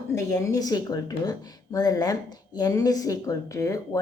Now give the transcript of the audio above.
இந்த n is equal to, முதல்ல n is equal to.